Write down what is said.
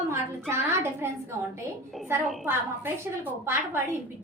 మాటలు చాలా డిఫరెన్స్ గా ఉంటాయి. సరే, మా ప్రేక్షకులకు ఒక పాట పాడి వినిపించు.